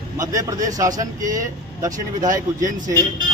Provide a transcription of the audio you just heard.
मध्य प्रदेश शासन के दक्षिण विधायक उज्जैन से।